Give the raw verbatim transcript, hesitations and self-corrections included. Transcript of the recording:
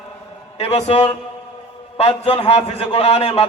এবছর পাঁচজন হাফিজে কোরআনের।